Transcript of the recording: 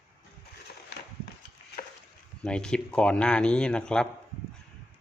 ในคลิปก่อนหน้านี้นะครับ